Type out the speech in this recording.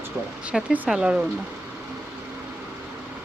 করা। সাথে সালোয়ার ওড়না।